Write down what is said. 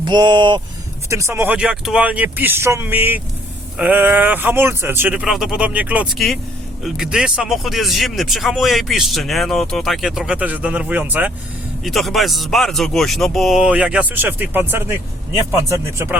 Bo w tym samochodzie aktualnie piszczą mi hamulce, czyli prawdopodobnie klocki, gdy samochód jest zimny, przyhamuje i piszczy, nie? No to takie trochę też jest denerwujące. I to chyba jest bardzo głośno, bo jak ja słyszę w tych pancernych, nie w pancernych, przepraszam,